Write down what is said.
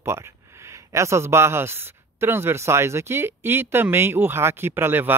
Essas barras transversais aqui e também o rack para levar.